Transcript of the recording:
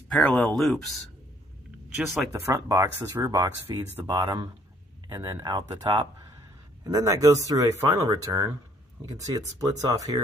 Parallel loops, just like the front box, this rear box feeds the bottom and then out the top. And then that goes through a final return. You can see it splits off here.